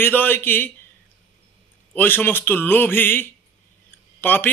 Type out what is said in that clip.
হৃদয় কি ওই সমস্ত লোভী পাপী?